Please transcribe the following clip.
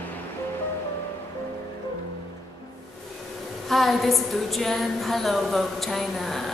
Hi, this is Dujuan. Hello, Vogue China.